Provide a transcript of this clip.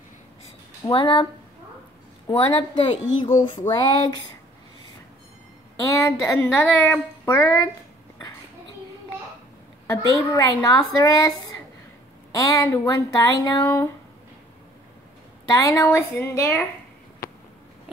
One of the eagle's legs, and another bird, a baby rhinoceros, and one dino. Dino is in there.